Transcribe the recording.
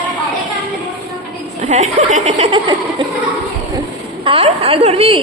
হ্যাঁ, আর আর ধরবি?